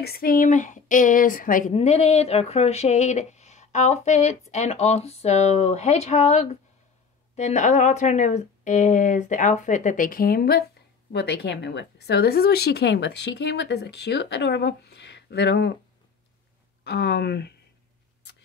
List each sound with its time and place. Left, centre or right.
0.0 s a woman's voice: left
16.8 s speech: left